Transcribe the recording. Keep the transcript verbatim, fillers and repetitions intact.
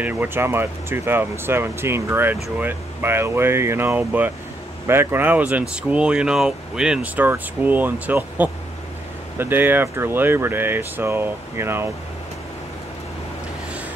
Which I'm a two thousand seventeen graduate, by the way, you know, but back when I was in school, you know, we didn't start school until the day after Labor Day, so, you know.